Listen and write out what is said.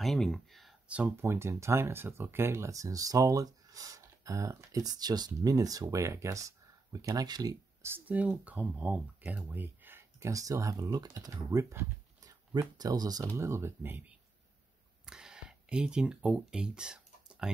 Timing. At some point in time, I said, okay, let's install it. It's just minutes away, I guess. We can actually still, come on, get away. You can still have a look at a RIP. RIP tells us a little bit, maybe. 1808. I